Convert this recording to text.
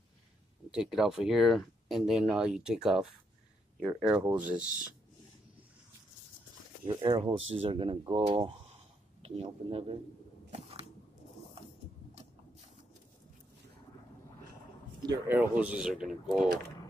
You take it off of here, and then you take off your air hoses. Your air hoses are gonna go. Can you open that, baby? Your air hoses are gonna go.